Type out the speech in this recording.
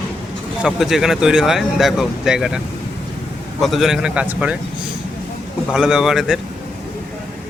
সব কিছু এখানে তৈরি হয়। দেখো জায়গাটা, কতজন এখানে কাজ করে, খুব ভালো ব্যবহার এদের।